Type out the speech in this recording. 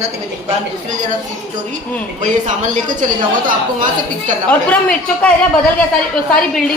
मेरी दुकान दूसरी जगह शिफ्ट हो रही, मैं ये सामान लेकर चले जाऊंगा तो आपको वहाँ से पिक करना और पूरा मेट्रो का एरिया बदल गया, सारी सारी बिल्डिंग।